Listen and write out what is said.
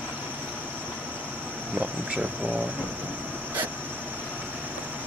Noch ein Jaguar.